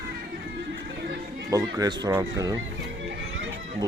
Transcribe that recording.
Balık restoranlarının.